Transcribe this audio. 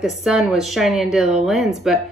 The sun was shining into the lens, but